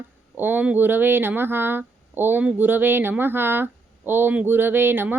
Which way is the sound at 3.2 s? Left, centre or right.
Right.